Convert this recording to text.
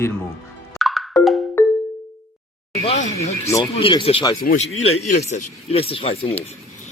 Filmu. No, ile chcesz hajsu? Mów, ile chcesz? Ile chcesz hajsu? Mów.